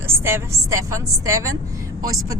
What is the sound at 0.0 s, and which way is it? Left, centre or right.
A woman's voice, centre.